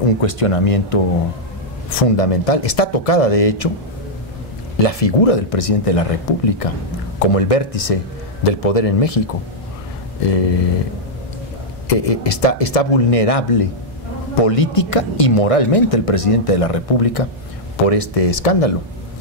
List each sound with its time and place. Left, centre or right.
0.2 s speech: left
4.7 s speech: left
10.2 s speech: left
11.9 s speech: left